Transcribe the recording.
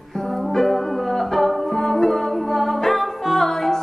Oh, oh, oh, oh, oh, oh, I'm falling.